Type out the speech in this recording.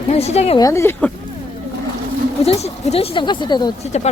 그냥 시장에 왜 왔는지 몰라. 부전시장 갔을 때도 진짜 빨리.